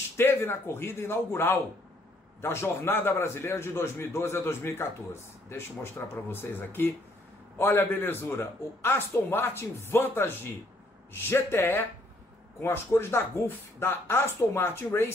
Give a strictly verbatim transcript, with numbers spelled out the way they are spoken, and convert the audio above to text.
Esteve na corrida inaugural da Jornada Brasileira de dois mil e doze a dois mil e quatorze. Deixa eu mostrar para vocês aqui. Olha a belezura, o Aston Martin Vantage G T E com as cores da Gulf, da Aston Martin Racing.